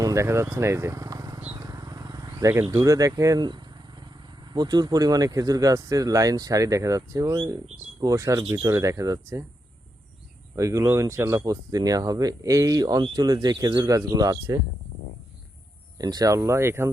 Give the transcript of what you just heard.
দেখা যাচ্ছে না। এই যে দেখেন দূরে দেখেন প্রচুর পরিমাণে খেজুর গাছের লাইন সারি দেখা যাচ্ছে, ওই কুয়াশার ভিতরে দেখা যাচ্ছে। ওইগুলো ইনশাল্লাহ প্রস্তুতি নেওয়া হবে। এই অঞ্চলে যে খেজুর গাছগুলো আছে ইনশাআল্লাহ এখান।